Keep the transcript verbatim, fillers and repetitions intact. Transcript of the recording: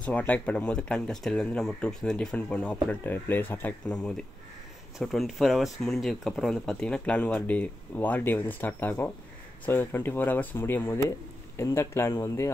So attack பண்ணும்போது clan கஸ்டல்லேருந்து நம்ம troops வந்து டிஃபெண்ட் பண்ணுவோம் opponent players attack பண்ணும்போது. So twenty four hours முடிஞ்சதுக்கப்புறம் வந்து பார்த்தீங்கன்னா clan war day war day வந்து ஸ்டார்ட் ஆகும். ஸோ இந்த twenty four hours முடியும் போது எந்த கிளான் வந்து.